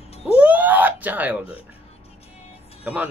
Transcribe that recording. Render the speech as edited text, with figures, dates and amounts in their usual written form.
Woo, child. Come on.